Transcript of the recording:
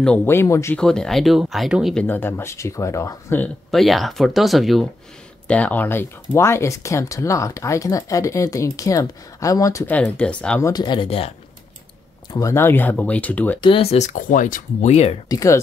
Know way more Gcode than I do. I don't even know that much Gcode at all. But yeah, for those of you that are like, why is camp locked? I cannot edit anything in camp. I want to edit this. I want to edit that. Well, now you have a way to do it. This is quite weird because